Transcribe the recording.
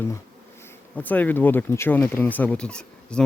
А цей відводок нічого не принесе, бо тут знову.